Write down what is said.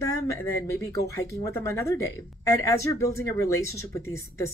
Them and then maybe go hiking with them another day. And as you're building a relationship with this